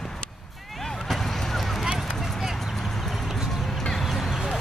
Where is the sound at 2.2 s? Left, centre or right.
Centre.